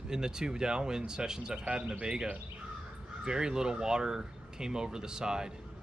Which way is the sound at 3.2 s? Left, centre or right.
Centre.